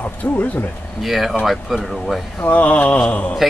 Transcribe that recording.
Too, isn't it? Yeah, oh, I put it away. Oh.